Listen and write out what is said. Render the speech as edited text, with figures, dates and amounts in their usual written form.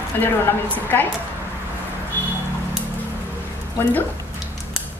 ಒಂದೆರಡು ಒಣಮೆಣಸಿನ್ಕಾಯಿ, ಒಂದು.